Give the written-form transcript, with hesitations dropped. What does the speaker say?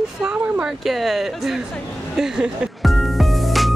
Flower market.